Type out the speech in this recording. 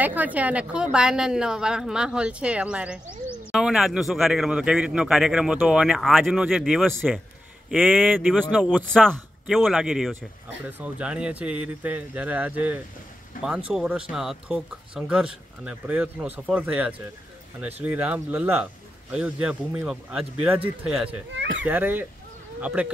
રાખ્યો છે અને ખૂબ આનંદનો માહોલ છે અમારે. અને આજનો શું કાર્યક્રમ હતો, કેવી રીતનો કાર્યક્રમ હતો અને આજનો જે દિવસ છે એ દિવસનો ઉત્સાહ કેવો લાગી રહ્યો છે? આપણે સૌ જાણીએ છીએ એ રીતે જ્યારે આજે 500 વર્ષના અથોક સંઘર્ષ અને પ્રયત્નો સફળ થયા છે અને શ્રી રામ લલ્લા અયોધ્યા ભૂમિમાં આજ બિરાજિત થયા છે, ત્યારે આપણે